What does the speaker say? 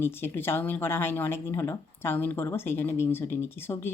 নিচ্ছি। একটু চাউমিন করা হয়নি অনেক দিন হলো, চাউমিন করবো, সেই জন্য বিনস উঠিয়ে নিচ্ছি। সবজি।